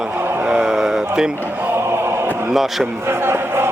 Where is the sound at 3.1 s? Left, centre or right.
Right.